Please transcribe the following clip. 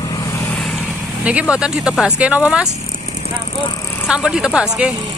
Niki mboten ditebaske napa, Mas? Sampun. Sampun ditebaske.